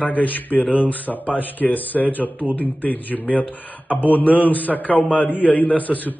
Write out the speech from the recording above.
Traga esperança, a paz que excede a todo entendimento, a bonança, a calmaria aí nessa situação.